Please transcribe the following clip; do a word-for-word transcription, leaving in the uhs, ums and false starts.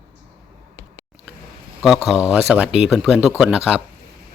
ก็ขอสวัสดีเพื่อนๆทุกคนนะครับ